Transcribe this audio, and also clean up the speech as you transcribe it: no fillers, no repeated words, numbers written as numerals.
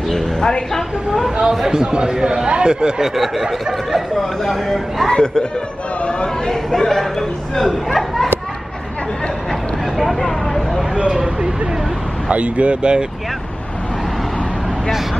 Yeah. Are they comfortable? Oh, they're so much fun. That's out here. Yeah, looking silly. Are you good, babe? Yep. Yeah.